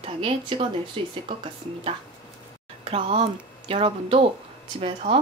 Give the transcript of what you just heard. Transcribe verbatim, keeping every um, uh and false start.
비슷하게 찍어낼 수 있을 것 같습니다. 그럼 여러분도 집에서